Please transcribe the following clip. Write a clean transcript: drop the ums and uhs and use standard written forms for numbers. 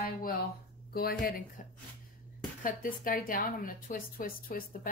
I will go ahead and cut this guy down. I'm going to twist, twist, twist the back.